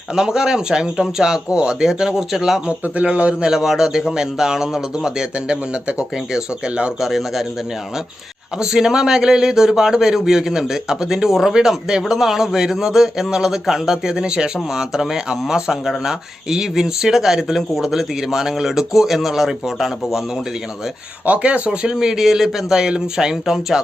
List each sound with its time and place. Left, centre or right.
0.2 s speech: centre
2.6 s a man's voice: right
7.0 s speech: centre
8.5 s speech: centre
21.2 s speech: right